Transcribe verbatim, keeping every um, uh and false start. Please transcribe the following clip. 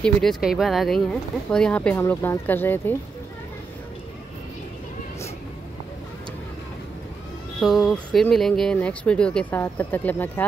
की वीडियोस कई बार आ गई हैं। और यहाँ पे हम लोग डांस कर रहे थे। तो फिर मिलेंगे नेक्स्ट वीडियो के साथ, तब तक अपना ख्याल।